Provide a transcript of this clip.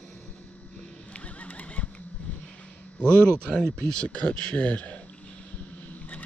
Little tiny piece of cut shad.